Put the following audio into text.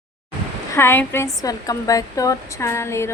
Hi friends, welcome back to our channel.